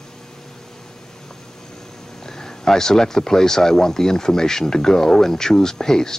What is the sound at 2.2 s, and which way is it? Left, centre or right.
Speech, centre.